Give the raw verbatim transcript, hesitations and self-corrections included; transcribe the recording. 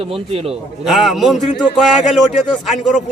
মন্ত্রী এলো। হ্যাঁ, মন্ত্রী তো কয়া গেল ওইটাতে সাইন করো।